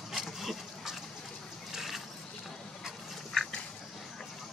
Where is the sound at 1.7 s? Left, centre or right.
Centre.